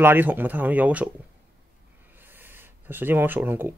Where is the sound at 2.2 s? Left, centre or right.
Centre.